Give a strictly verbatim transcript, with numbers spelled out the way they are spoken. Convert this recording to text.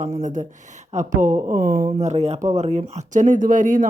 വാങ്ങുന്നത്. അപ്പോൾ എന്നറിയാം. അപ്പോൾ പറയും, അച്ഛൻ ഇതുവരെയും.